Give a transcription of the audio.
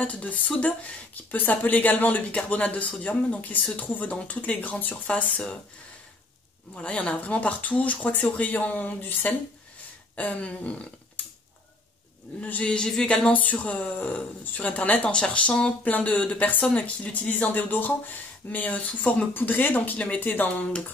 De soude, qui peut s'appeler également le bicarbonate de sodium. Donc il se trouve dans toutes les grandes surfaces. Voilà, il y en a vraiment partout. Je crois que c'est au rayon du sel. J'ai vu également sur internet, en cherchant, plein de personnes qui l'utilisaient en déodorant, mais sous forme poudrée, donc ils le mettaient dans le